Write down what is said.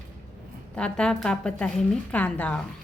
तर आता कापत आहे मी कांदा.